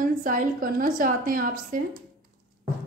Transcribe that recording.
Reconcile करना चाहते हैं आपसे।